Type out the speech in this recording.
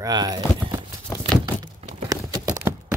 Right.